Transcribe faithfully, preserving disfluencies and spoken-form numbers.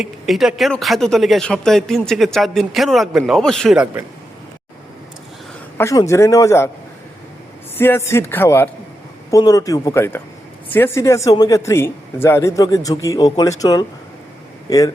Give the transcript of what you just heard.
এটা কেন খাদ্য তালিকায় সপ্তাহে তিন থেকে চার দিন কেন রাখবেন না? অবশ্যই রাখবেন। আসুন জেনে নেওয়া যাক চিয়া সিড খাওয়ার পনেরোটি উপকারিতা। চিয়া সিডে আছে ওমেগা থ্রি, যা হৃদরোগের ঝুঁকি ও কোলেস্টেরল এর।